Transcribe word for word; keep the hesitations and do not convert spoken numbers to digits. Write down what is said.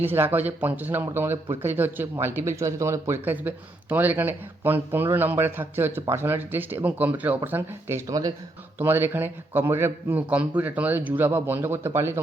জিনিস রাখা হয়েছে। পঞ্চাশ নম্বর তোমাদের পরীক্ষা দিতে হচ্ছে, মাল্টিপল চয়েসে তোমাদের পরীক্ষা আসবে। তোমাদের এখানে পনেরো নম্বরে থাকছে হচ্ছে পার্সোনালিটি টেস্ট এবং computer operation test. তোমাদের তোমাদের এখানে কম্পিউটার কম্পিউটার তোমাদের জুড়া বা বন্ধ করতে পারলে।